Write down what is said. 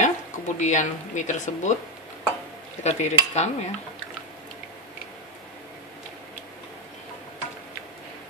Kemudian mie tersebut kita tiriskan ya.